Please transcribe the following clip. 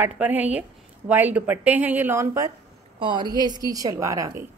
पर है ये, वाइल्ड दुपट्टे हैं ये लॉन पर, और ये इसकी शलवार आ गई।